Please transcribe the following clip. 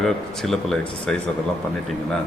சில பல எக்ஸசைஸ் அதெல்லாம் பண்ணிட்டீங்கன்னா.